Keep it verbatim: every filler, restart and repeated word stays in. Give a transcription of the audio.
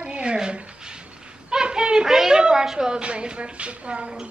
Here. Hi, Penny I need to Pickle. brush those things, that's the problem.